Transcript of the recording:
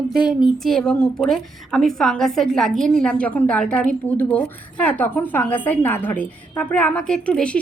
মধ্যে নিচে এবং উপরে আমি ফাঙ্গাসাইড লাগিয়ে নিলাম, যখন ডালটা আমি পুঁতবো, হ্যাঁ, তখন ফাঙ্গাসাইড না ধরে। তারপরে আমাকে একটু বেশি।